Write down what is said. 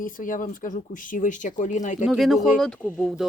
Лісу, я вам скажу, кущі вище коліна і такі Ну, він у були. холодку був.